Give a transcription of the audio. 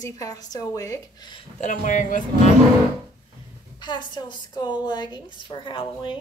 Pastel wig that I'm wearing with my pastel skull leggings for Halloween.